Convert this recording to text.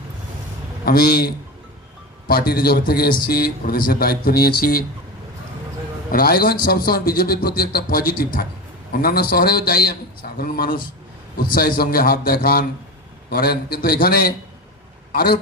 আমি পার্টিতে যবে থেকে এসেছি, প্রদেশের দায়িত্ব নিয়েছি, রায়গঞ্জ সবসময় বিজেপির প্রতি একটা পজিটিভ থাকে। অন্যান্য শহরেও যাই আমি, সাধারণ মানুষ উৎসাহের সঙ্গে হাত দেখান করেন, কিন্তু এখানে আরও।